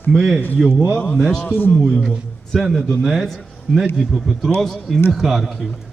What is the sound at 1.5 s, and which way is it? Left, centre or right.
Speech, left.